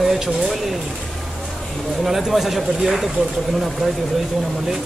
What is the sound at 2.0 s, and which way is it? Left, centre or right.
Speech, centre.